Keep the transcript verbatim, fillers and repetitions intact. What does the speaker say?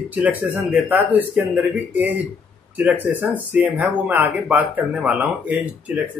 Relaxation देता है, तो इसके अंदर भी as relaxation same है, वो मैं आगे बात करने वाला हूँ एज रिलैक्सेशन।